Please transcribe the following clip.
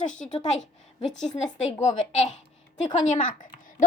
Coś ci tutaj wycisnę z tej głowy. Ech, tylko nie mak.